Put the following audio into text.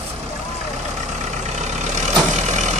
(no speech)